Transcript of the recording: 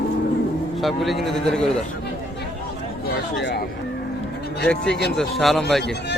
সবগুলি কিন্তু দুধের গরু দর্শক। দেখছি কিন্তু শাহ আলম ভাইকে।